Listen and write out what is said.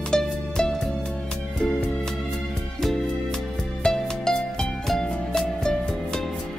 (no speech)